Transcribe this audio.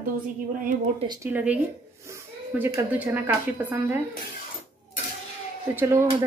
उसी की बनाई है, बहुत टेस्टी लगेगी। मुझे कद्दू चना काफ़ी पसंद है। तो चलो।